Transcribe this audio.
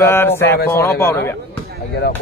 10 ခွန်တော့ပေါက်တယ်ဗျ။